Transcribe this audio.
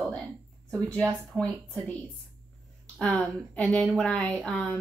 In. So we just point to these. And then when I